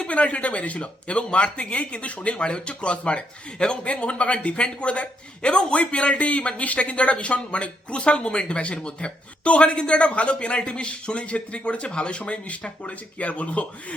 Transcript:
পেনাল্টিটা মেরেছিল এবং মারতে গিয়েই কিন্তু সুনীল মারে হচ্ছে ক্রস বারে এবং দেন মোহনবাগান ডিফেন্ড করে দেয় এবং ওই পেনাল্টি মানে মিসটা কিন্তু একটা ভীষণ মানে ক্রুশাল মোমেন্ট ম্যাচের মধ্যে। তো ওখানে কিন্তু একটা ভালো পেনাল্টি মিস সুনীল ছেত্রী করেছে, ভালো সময় মিসটা করেছে, কি আর বলবো।